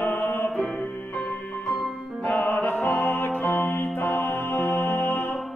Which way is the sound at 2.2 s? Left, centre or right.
Left.